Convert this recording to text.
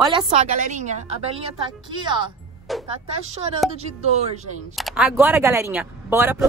Olha só, galerinha, a Belinha tá aqui, ó. Tá até chorando de dor, gente. Agora, galerinha, bora pro